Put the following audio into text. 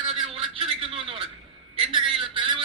അതിൽ ഉറച്ചു നിൽക്കുന്നു എന്ന് പറഞ്ഞു. എന്റെ കയ്യിലെ തെളിവ്.